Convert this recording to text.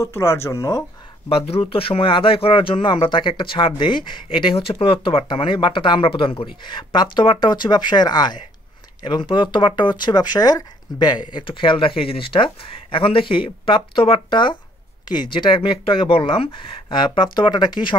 তোলার জন্য বা দ্রুত সময় আদায় করার জন্য আমরা তাকে একটা ছাড় দেই, এটাই হচ্ছে প্রদত্ত বাট্টা, মানে বাট্টাটা আমরা প্রদান করি। প্রাপ্ত বাট্টা হচ্ছে ব্যবসায়ের আয় এবং প্রদত্ত বাট্টা হচ্ছে ব্যবসায়ের ব্যয়। একটু খেয়াল রাখি এই জিনিসটা। এখন দেখি প্রাপ্ত বাট্টা কি, যেটা আমি একটু আগে বললাম। প্রাপ্ত বাট্টাটা কি?